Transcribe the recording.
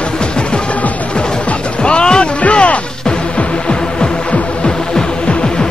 Hardcore!